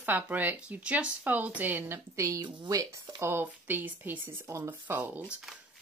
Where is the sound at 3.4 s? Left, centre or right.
Right.